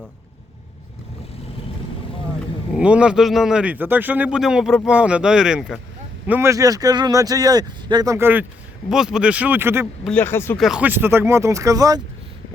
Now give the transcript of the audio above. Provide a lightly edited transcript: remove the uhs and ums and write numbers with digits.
Ну, вона ж должна нагрітися. Так що не будемо про погане, да, Іринка? Ну ми ж, я ж кажу, наче я, як там кажуть, господи, Шелудько, ти, бляха, сука, хочете так матом сказати?